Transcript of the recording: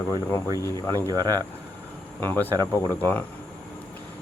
கோயிலுக்கும் போய் வணங்கி வர ரொம்ப சிறப்பாக கொடுக்கும்.